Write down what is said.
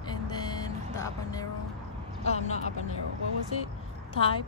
And then the habanero, not habanero, what was it? Thai.